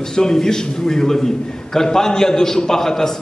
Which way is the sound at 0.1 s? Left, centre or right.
Centre.